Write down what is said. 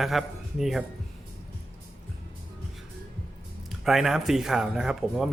นะครับนี่ครับ พรายน้ำสีขาวนะครับผมก็